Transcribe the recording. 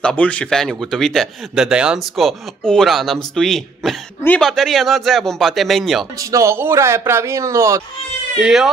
Ta boljši fani ugotovite, da dejansko ura nam stoji. Ni baterije, no, zdaj bom pa te menjal. Končno, ura je pravilno. Jo.